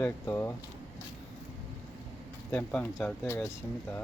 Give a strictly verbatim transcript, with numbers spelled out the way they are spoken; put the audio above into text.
또 땜빵 잘 되가 있습니다.